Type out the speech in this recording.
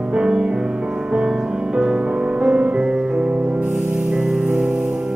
(no speech)